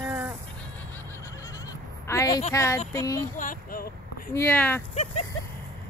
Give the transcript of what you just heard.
iPad thingy. Don't laugh though. Yeah.